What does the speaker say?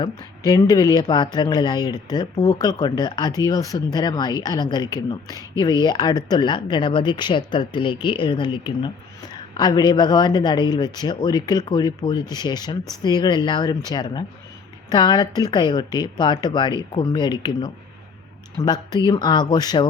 രണ്ട് വലിയ പാത്രങ്ങളിലായി എടുത്ത് പൂക്കൾ കൊണ്ട് അതീവ സുന്ദരമായി അലങ്കരിക്കുന്നു. ഇവയെ അടുത്തുള്ള ഗണപതി ക്ഷേത്രത്തിലേക്ക് എഴുന്നള്ളിക്കുന്നു. അവിടെ ഭഗവാന്റെ നടയിൽ വെച്ച് ഒരിക്കൽ കൂടി പൂജിച്ച ശേഷം സ്ത്രീകളെല്ലാവരും ചേർന്ന് താളത്തിൽ കൈകൊട്ടി പാട്ടുപാടി കുമ്മിയടിക്കുന്നു. ഭക്തിയും ആഘോഷവും.